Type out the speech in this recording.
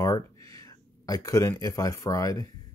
Heart. I couldn't if I fried.